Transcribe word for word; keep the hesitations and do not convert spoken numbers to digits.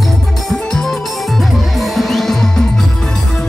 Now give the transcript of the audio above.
(no speech)